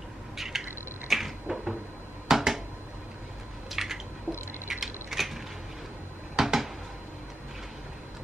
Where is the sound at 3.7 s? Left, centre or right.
Centre.